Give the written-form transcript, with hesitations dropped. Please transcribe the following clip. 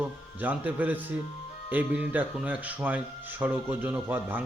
জানতে পেরেছি এই বিল্ডিংটা কোনো এক সময় সড়ক ও জনপথ।